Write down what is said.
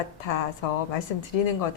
같아서 말씀드리는 거다.